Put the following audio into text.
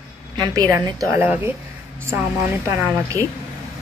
මම පීරන්නෙත් ඔයාලා වගේ සාමාන්‍ය පනාවකින්.